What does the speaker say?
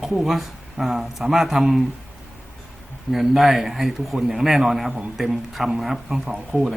คู่ก็ สามารถทำ เงินได้ให้ทุกคนอย่างแน่นอนนะครับ ผมเต็มคำนะครับทั้งสองคู่เลย